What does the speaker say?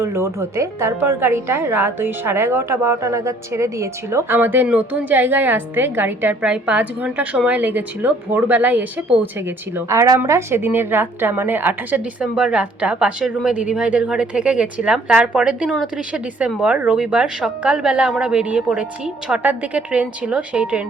Load হতে। তারপর গাড়িটা রাত ওই 11:30 12টা নাগাদ ছেড়ে দিয়েছিল। আমাদের নতুন জায়গায় আসতে গাড়িটার প্রায় 5 ঘন্টা সময় লেগেছিল, ভোরবেলায় এসে পৌঁছে গেছিল। আর আমরা সেদিনের রাতটা মানে 28শে ডিসেম্বর রাতটা পাশের রুমে দিদিভাইদের ঘরে থেকে গেছিলাম। তারপরের দিন 29শে ডিসেম্বর রবিবার সকালবেলা আমরা বেরিয়ে পড়েছি। 6টার দিকে ট্রেন ছিল, সেই ট্রেন।